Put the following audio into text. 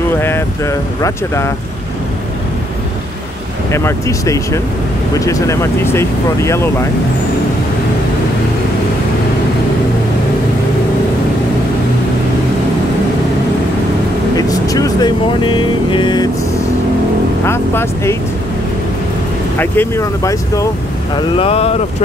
You have the Ratchada MRT station, which is an MRT station for the yellow line. It's Tuesday morning, it's 8:30. I came here on a bicycle. A lot of